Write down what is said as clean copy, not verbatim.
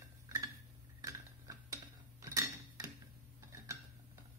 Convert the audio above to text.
(no speech)